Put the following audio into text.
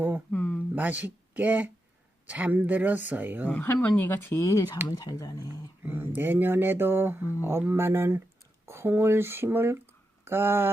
맛있게 잠들었어요. 할머니가 제일 잠을 잘 자네. 내년에도 엄마는 콩을 심을까?